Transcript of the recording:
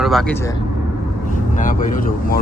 બાકી છે. નાના ભાઈનું જો.